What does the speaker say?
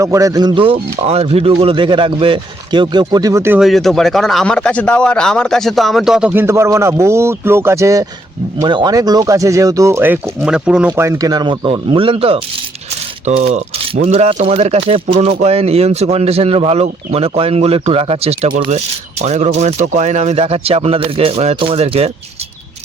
করে কিন্তু আমার ভিডিওগুলো দেখে রাখবে। কেউ কেউ কোটিপতি হয়ে যেতে পারে, কারণ আমার কাছে দাও, আর আমার কাছে তো আমি তো অত কিনতে পারবো না। বহুত লোক আছে, মানে অনেক লোক আছে যেহেতু এই মানে পুরনো কয়েন কেনার মতন, বুঝলেন তো? তো বন্ধুরা, তোমাদের কাছে পুরনো কয়েন ইএমসি কন্ডিশনের ভালো মানে কয়েনগুলো একটু রাখার চেষ্টা করবে। অনেক রকমের তো কয়েন আমি দেখাচ্ছি আপনাদেরকে, মানে তোমাদেরকে।